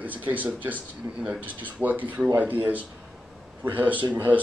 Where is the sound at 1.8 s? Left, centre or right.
Right.